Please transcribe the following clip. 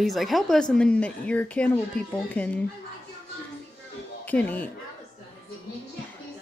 He's like, help us, and then your cannibal people can eat.